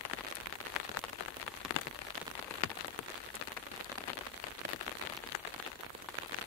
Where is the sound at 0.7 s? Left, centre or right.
Left.